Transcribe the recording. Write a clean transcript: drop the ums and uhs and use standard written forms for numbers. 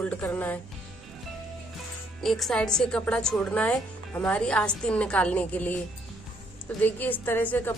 Fold करना है। एक साइड से कपड़ा छोड़ना है हमारी आस्तीन निकालने के लिए। तो देखिए इस तरह से।